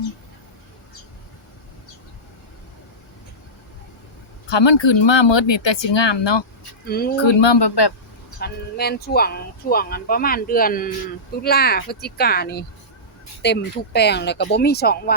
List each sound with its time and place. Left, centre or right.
4.4 s speech: left
6.8 s speech: centre
7.2 s speech: left
8.4 s speech: centre